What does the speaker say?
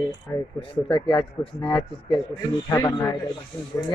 कुछ सोचा कि आज कुछ नया चीज़ के कुछ मीठा बनवाया जाए, जिसमें बुनिया।